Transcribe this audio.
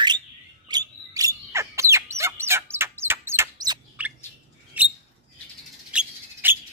(no speech)